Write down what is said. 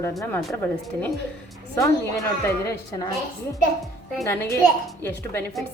ಪೌಡರ್ನ ಮಾತ್ರ ಬಳಸ್ತೀನಿ. ಸೊ ನೀವೇ ನೋಡ್ತಾ ಇದ್ದೀರಾ ಎಷ್ಟು ಚೆನ್ನಾಗಿ ನನಗೆ ಎಷ್ಟು ಬೆನಿಫಿಟ್ಸ್.